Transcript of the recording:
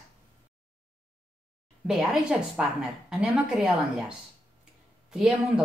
Bé, ara a Ejects Partner anem a crear l'enllaç. Triem un dels